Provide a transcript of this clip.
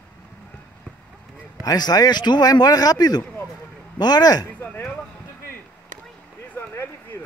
Vai, sai, és tu, vai embora rápido. Bora! Pisa nela, pisa nela e vira.